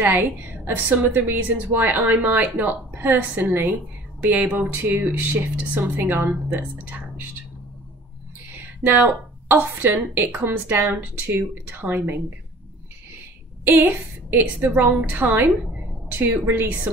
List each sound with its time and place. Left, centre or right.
0.0 s a woman's voice: right
8.5 s a woman's voice: right
13.7 s a woman's voice: right